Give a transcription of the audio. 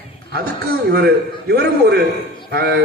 அதுக்கும் இவரும் ஒரு